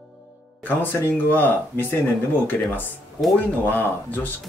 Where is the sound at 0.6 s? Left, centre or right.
Left.